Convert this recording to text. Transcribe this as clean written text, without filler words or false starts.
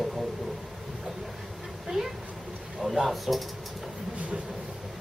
Kho tu. Au na suk.